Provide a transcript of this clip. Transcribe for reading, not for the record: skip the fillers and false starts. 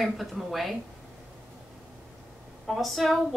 And put them away. Also,